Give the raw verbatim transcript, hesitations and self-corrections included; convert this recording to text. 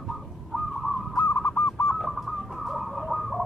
(no speech)